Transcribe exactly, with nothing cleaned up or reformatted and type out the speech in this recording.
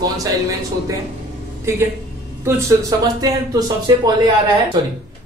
कौन सा एलिमेंट्स होते हैं, ठीक है। तो समझते हैं। तो सबसे पहले आ रहा है, सॉरी।